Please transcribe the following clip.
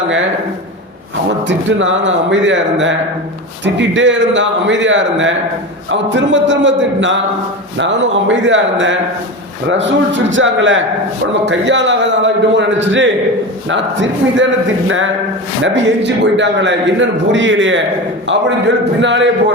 அவன் திட்டு நான் அமைதியா இருந்தேன், திட்டிகிட்டே இருந்தான், அமைதியா இருந்தேன். அவன் திரும்ப திரும்ப திட்டினான், நானும் அமைதியா இருந்தேன். ரசூல் சிரிச்சாங்களே, இப்ப நம்ம கையாலாக ஆளாகிட்டோமோ நினைச்சிட்டு நான் திரும்பி தானே திட்டினேன், நபி எஞ்சி போயிட்டாங்களே, என்னன்னு புரியலையே அப்படின்னு சொல்லி பின்னாலே போறேன்.